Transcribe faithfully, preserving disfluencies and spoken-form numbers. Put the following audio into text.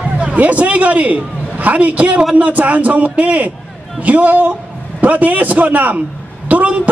यसै गरी हामी के भन्न चाहन्छौँ भने यो प्रदेशको नाम तुरुन्त।